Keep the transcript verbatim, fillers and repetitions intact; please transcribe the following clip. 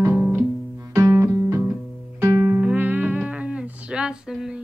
Mm, and it's stressing me.